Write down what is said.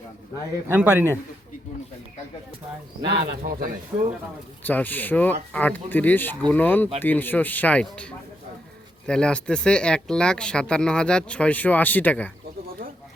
আমি পারি না। 438 গুণন 360, তাহলে আসতেছে 1,57,680 টাকা।